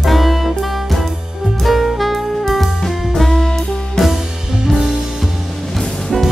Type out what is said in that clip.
(no speech)